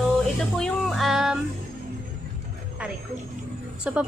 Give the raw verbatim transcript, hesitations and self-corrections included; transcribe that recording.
So, ito po yung, um, aray ko. So,